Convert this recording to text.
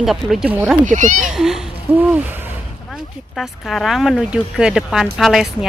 Nggak perlu jemuran gitu. Sekarang kita sekarang menuju ke depan palesnya.